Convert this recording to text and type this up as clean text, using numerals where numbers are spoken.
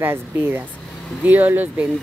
Vidas. Dios los bendiga.